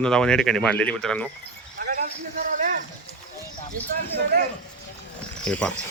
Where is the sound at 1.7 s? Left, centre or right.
Right.